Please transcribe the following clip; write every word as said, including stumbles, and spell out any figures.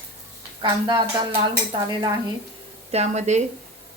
कांदा आता लाल होत आलेला आहे. त्यामध्ये.